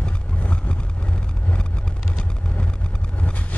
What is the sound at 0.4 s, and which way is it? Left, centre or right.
Vehicle, left.